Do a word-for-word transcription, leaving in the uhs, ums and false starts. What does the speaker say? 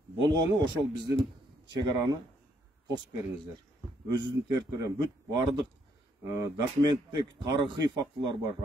Болгону ошол биздин чек араны тосуп бериңиздер. Өзүбүздүн территорияны, бүт баардык документтик, тарыхый фактылар бар.